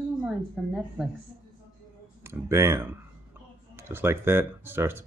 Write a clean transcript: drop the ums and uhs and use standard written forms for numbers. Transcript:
Minds from Netflix. And bam, just like that, it starts to